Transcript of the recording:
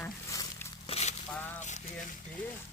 ปลาเปลี่ยนสี